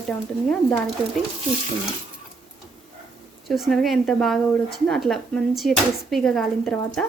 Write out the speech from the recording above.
ఉంటుందిగా, దానితోటి తీసుకుందాం. చూస్తున్నారుగా ఎంత బాగా ఊడొచ్చిందో. అట్లా మంచిగా క్రిస్పీగా కాలిన తర్వాత.